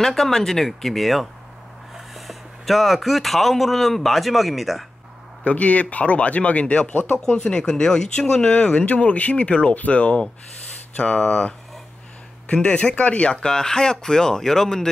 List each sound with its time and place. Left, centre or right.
0.0 s speech: centre
5.4 s speech: left
6.9 s speech: left
7.2 s speech: centre
11.0 s speech: centre
12.6 s speech: left